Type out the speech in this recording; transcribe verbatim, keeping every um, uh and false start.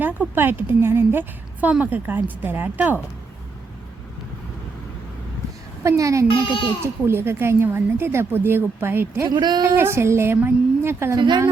ആ കുപ്പായിട്ടിട്ട് ഞാൻ എന്റെ ഫോമൊക്കെ കാണിച്ചു തരാം കേട്ടോ. അപ്പം ഞാൻ എണ്ണയൊക്കെ തേച്ച് കുളിയൊക്കെ കഴിഞ്ഞ് വന്നിട്ട് ഇതാ പുതിയ കുപ്പായിട്ട്, നല്ല ശല്ലേ, മഞ്ഞ കളർ.